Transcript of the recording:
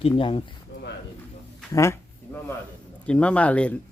กินหยัง มาม่าเล่นบ่ ฮะ กินมาม่าเล่นบ่ กินมาม่าเล่น